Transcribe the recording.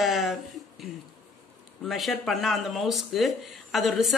Measure பண்ண அந்த மவுஸ்க்கு அதோட ரிசல்ட்.